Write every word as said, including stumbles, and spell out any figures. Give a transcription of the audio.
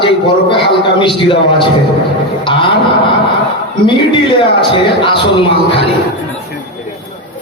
এই বরফে হালকা মিষ্টি দেওয়া আছে, আর মিডিলে আছে আসল মালখানি।